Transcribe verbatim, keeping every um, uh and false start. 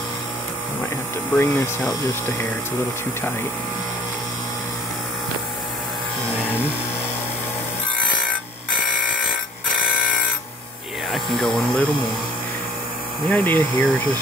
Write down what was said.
I might have to bring this out just a hair. It's a little too tight. And then, yeah, I can go in a little more. The idea here is just